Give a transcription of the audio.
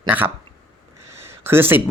นะครับ คือ 10